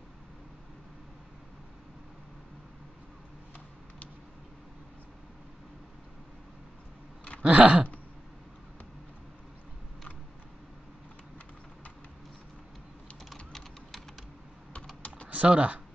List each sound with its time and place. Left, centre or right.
7.4 s a sound: right
13.3 s typing: centre
15.0 s typing: left
15.2 s speech: right